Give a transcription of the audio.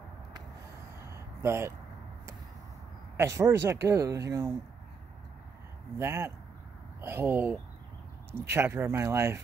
But as far as that goes, you know, that whole chapter of my life